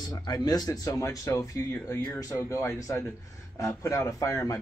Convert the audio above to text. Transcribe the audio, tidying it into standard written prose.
I missed it so much, so a year or so ago, I decided to put out a fire in my